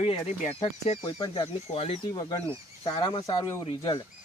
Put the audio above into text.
એની બેઠક છે, કોઈપણ જાતની ક્વોલિટી વગરનું સારામાં સારું એવું રિઝલ્ટ.